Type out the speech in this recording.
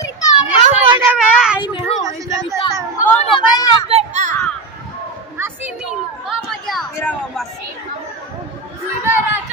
Vamos NBA. Mejor entrevistar. Vamos NBA. Así mismo, vamos allá. Mira, vamos así. Rivera.